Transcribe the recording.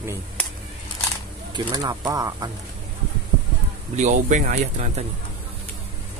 Nih. Gimana apaan? Beli obeng ayah ternyata nih.